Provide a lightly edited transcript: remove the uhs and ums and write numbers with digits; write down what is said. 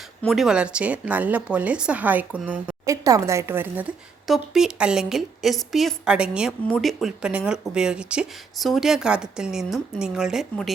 മുടി വളർച്ചയെ നല്ല പോലെ സഹായിക്കുന്നു. എട്ടാമതായിട്ട് വരുന്നത് തൊപ്പി അല്ലെങ്കിൽ SPF അടങ്ങിയ മുടി ഉൽപ്പന്നങ്ങൾ ഉപയോഗിച്ച് സൂര്യാഘാതത്തിൽ നിന്നും നിങ്ങളുടെ മുടി.